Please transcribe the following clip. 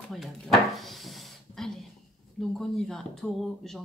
Incroyable. Allez, donc on y va. Taureau,